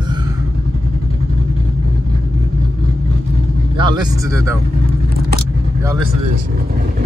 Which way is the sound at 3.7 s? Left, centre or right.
Centre.